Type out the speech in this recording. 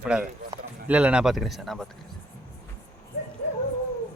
இல்லை இல்லை, நான் பார்த்துக்கிறேன் சார், நான் பார்த்துக்கிறேன் சார்.